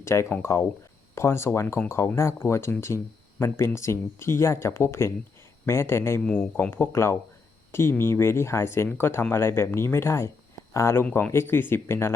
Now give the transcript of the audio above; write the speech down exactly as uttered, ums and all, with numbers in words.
ใจของเขา พรสวรรค์ของเขาน่ากลัวจริงๆ มันเป็นสิ่งที่ยากจะพบเห็น แม้แต่ในหมู่ของพวกเราที่มี Very High Sense ก็ทำอะไรแบบนี้ไม่ได้ อารมณ์ของ เอ็กซ์ สิบเป็นอะไร